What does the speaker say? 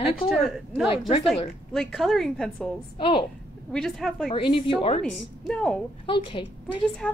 Extra, no, like just regular? Like coloring pencils. Oh. We just have like Are any of you arts? so many. No. Okay. We just have.